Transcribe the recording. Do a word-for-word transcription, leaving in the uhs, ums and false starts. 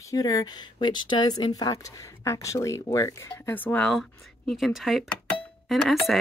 Computer, which does in fact actually work as well. You can type an essay.